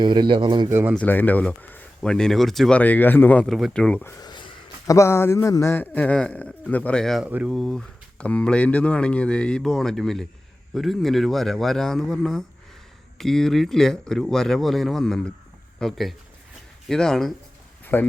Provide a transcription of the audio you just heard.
വിവരമില്ല എന്നുള്ളത് നിങ്ങൾക്ക് മനസ്സിലായിട്ടുണ്ടാവുമല്ലോ. വണ്ടീനെ കുറിച്ച് പറയുക എന്ന് മാത്രമേ പറ്റുള്ളൂ. അപ്പോൾ ആദ്യം തന്നെ എന്താ പറയുക, ഒരു കംപ്ലൈൻറ്റ് എന്ന് വേണമെങ്കിൽ ഈ ബോണറ്റുമില്ലേ ഒരു ഇങ്ങനെ ഒരു വര എന്ന് പറഞ്ഞാൽ കീറിയിട്ടില്ല, ഒരു വര പോലെ ഇങ്ങനെ വന്നിട്ടുണ്ട്. ഓക്കെ, ഇതാണ് ഫ്രണ്ട്.